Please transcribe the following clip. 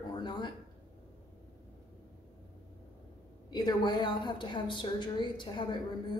Or not. Either way, I'll have to have surgery to have it removed.